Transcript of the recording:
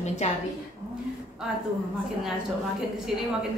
Mencari. Aduh, makin ngaco, makin kesini makin.